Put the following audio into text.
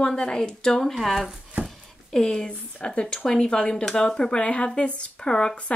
One that I don't have is the 20 volume developer, but I have this